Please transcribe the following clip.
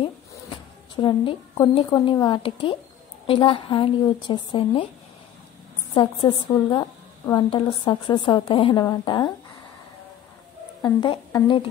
చూడండి, కొన్ని కొన్ని వాటికి ఇలా హ్యాండ్ యూజ్ చేస్తేనే సక్సెస్ఫుల్గా వంటలు సక్సెస్ అవుతాయి అన్నమాట. అంటే అన్నిటికీ.